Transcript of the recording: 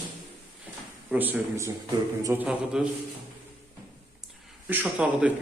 Burası evimizin dördüncü otağıdır. Üç otağı da.